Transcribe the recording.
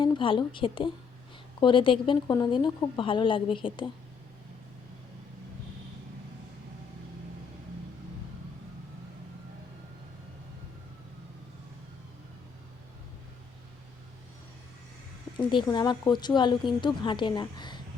ভালো খেতে, করে দেখবেন কোনোদিনও, খুব ভালো লাগবে খেতে। দেখুন আমার কচু আলু কিন্তু ঘাঁটে না।